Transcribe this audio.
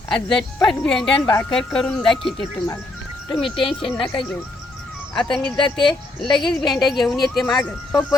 आज झटपट भेंड्यान भाकर करून दाखवते तुम्हाला, तुम्ही टेन्शन नका घेऊ. आता मी जाते, लगेच भेंड्या घेऊन येते मागं.